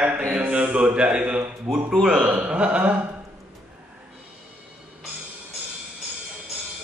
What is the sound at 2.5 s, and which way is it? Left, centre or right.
Speech, right.